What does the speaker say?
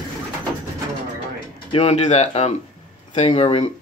All right. You want to do that thing where we